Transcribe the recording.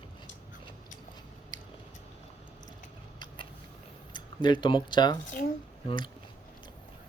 내일 또 먹자. 응. 응.